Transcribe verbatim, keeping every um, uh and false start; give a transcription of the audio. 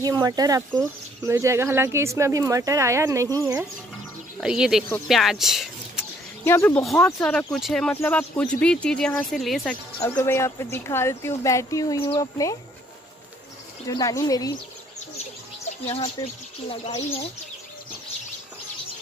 ये मटर आपको मिल जाएगा, हालांकि इसमें अभी मटर आया नहीं है। और ये देखो प्याज, यहाँ पे बहुत सारा कुछ है, मतलब आप कुछ भी चीज़ यहाँ से ले सकते। आपको मैं यहाँ पे दिखा देती हूँ, बैठी हुई हूँ अपने जो नानी मेरी यहाँ पे लगाई है।